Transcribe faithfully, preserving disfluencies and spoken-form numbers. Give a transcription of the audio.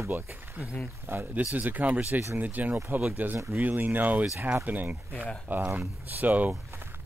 Public. Mm-hmm. Uh, this is a conversation the general public doesn't really know is happening. Yeah. Um, so.